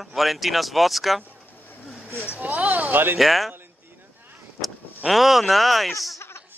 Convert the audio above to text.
Valentina Svotska. Valentina. Yeah? Oh, nice.